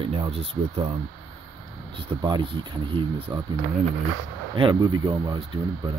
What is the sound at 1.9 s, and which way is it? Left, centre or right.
Speech, centre.